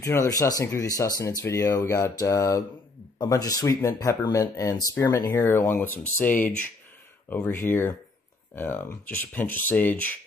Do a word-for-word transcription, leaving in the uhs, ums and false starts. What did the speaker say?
To another Sussing Through the Sustenance video. We got uh, a bunch of sweet mint, peppermint, and spearmint here, along with some sage over here. Um, just a pinch of sage.